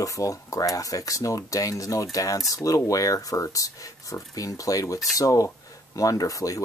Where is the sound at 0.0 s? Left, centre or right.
Left.